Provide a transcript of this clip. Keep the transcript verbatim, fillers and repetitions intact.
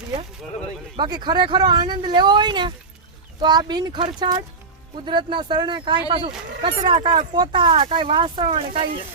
બાકી ખરેખરો આનંદ લેવો હોય ને તો આ બિન ખર્ચાળ, કુદરતના શરણે, કાંઈ પાછું કચરા, કાંઈ પોતા, કાંઈ વાસણ, કાંઈ.